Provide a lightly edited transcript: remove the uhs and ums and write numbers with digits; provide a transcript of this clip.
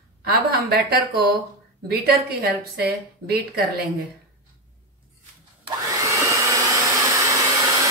अब हम बैटर को बीटर की हेल्प से बीट कर लेंगे।